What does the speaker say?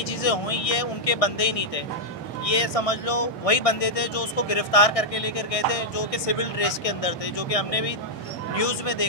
चीज़ें हुई, ये उनके बंदे ही नहीं थे, ये समझ लो वही बंदे थे जो उसको गिरफ्तार करके लेकर गए थे, जो कि सिविल ड्रेस के अंदर थे, जो कि हमने भी न्यूज़ में देखा।